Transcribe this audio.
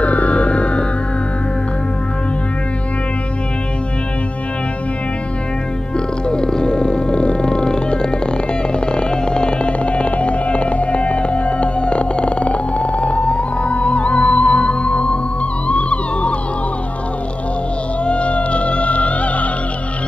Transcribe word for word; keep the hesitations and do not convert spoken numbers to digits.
(no speech)